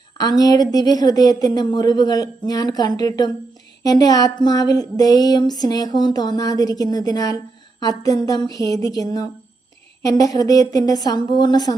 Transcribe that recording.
അങ്ങയുടെ ദിവ്യഹൃദയത്തിന്റെ മുറിവുകൾ ഞാൻ കണ്ടിട്ടും എന്റെ ആത്മാവിൽ ദയയും സ്നേഹവും തോന്നാതിരിക്കുന്നതിനാൽ അത്യന്തം ഖേദിക്കുന്നു. എന്റെ ഹൃദയത്തിന്റെ സമ്പൂർണ്ണ.